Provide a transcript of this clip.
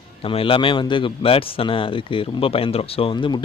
நம்ம எல்லாமே வந்து பேர்ட்ஸ் தானே, அதுக்கு ரொம்ப பயந்துரும். ஸோ வந்து.